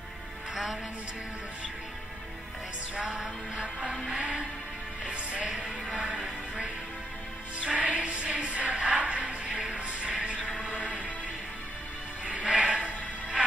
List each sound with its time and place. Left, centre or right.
4.1 s music: right
7.7 s music: right
12.3 s music: right